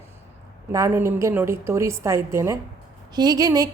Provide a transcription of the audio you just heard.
ನಾನು ನಿಮಗೆ ನೋಡಿ ತೋರಿಸ್ತಾ ಇದ್ದೇನೆ. ಹೀಗೇ.